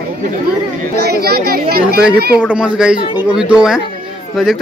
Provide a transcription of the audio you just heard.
तो hippopotamus guys अभी दो हैं, तो देखते।